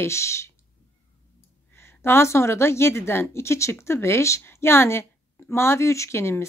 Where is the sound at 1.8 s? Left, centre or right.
Left.